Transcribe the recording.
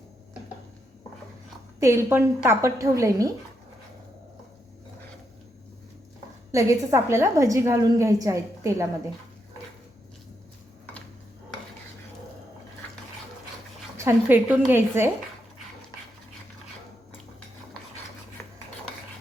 तेल पण तापत ठेवलंय मी. लगेचच आपल्याला भजी घालून घ्यायची आहेत तेलामध्ये. छान फेटून घ्यायचंय.